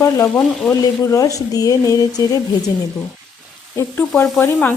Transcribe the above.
লবণ ও লেবুর রস দিয়ে নেড়ে চেড়ে ভেজে নেব। একটু পরপরই মাংস।